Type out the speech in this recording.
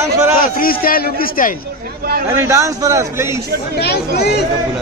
Free style, Lungi style. Any dance for us, please. Dance, please.